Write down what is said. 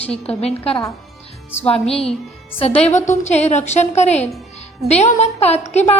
Comment करा. स्वामी सदैव तुमचे रक्षण करेल. देव म्हणतात की.